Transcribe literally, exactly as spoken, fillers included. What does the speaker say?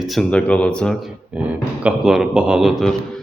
İçində qalacaq. E, qapıları bahalıdır.